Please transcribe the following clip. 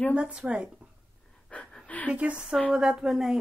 That's right. Because so that when I